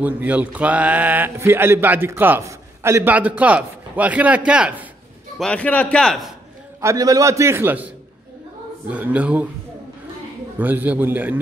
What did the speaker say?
يلقى، في ألف بعد قاف، ألف بعد قاف، وآخرها كاف، وآخرها كاف، قبل ما الوقت يخلص. لأنه معذب. لأنه.